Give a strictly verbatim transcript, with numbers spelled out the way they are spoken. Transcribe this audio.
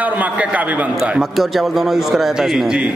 और मक्के का भी बनता है। मक्के और चावल दोनों यूज़ करा जाता है इसमें। जी।